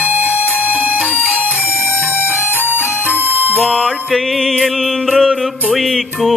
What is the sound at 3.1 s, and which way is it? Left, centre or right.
Music, right.